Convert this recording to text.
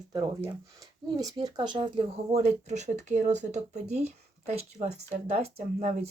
Здоров'я. Ну і вісьмірка жезлів говорить про швидкий розвиток подій, те, що у вас все вдасться, навіть.